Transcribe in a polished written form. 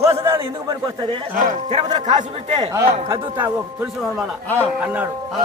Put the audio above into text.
కోసదాన్ని ఎందుకు పనికి వస్తుంది? తిరుపతిలో కాసు పెడితే కద్దు తులసి వనమాల అన్నాడు.